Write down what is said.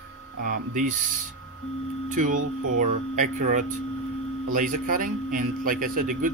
This tool for accurate laser cutting, and like I said, the good